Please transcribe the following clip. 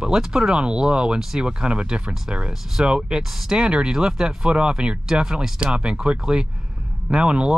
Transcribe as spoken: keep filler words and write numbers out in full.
But let's put it on low and see what kind of a difference there is. So it's standard, you lift that foot off and you're definitely stopping quickly. Now in low,